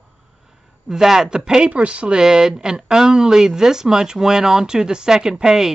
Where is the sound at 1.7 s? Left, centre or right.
Right.